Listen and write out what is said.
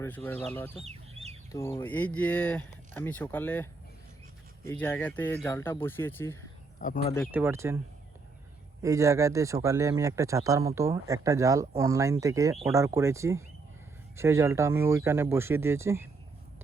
সবাই ভালো আছো। তো এই যে আমি সকালে এই জায়গাতে জালটা বসিয়েছি, আপনারা দেখতে পাচ্ছেন। এই জায়গাতে সকালে আমি একটা ছাতার মতো একটা জাল অনলাইন থেকে অর্ডার করেছি, সেই জালটা আমি ওইখানে বসিয়ে দিয়েছি।